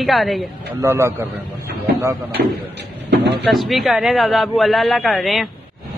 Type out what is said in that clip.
कर रही है? अल्लाह अल्लाह कर रहे हैं, बस अल्लाह का नाम ले रहे हैं। तस्बीह कर रहे हैं दादा अबू, अल्लाह अल्लाह कर रहे हैं।